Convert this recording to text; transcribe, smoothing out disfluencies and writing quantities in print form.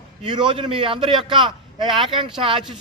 ఈ రోజున మీ అందరి యొక్క ఆకాంక్ష ఆశీస్సు.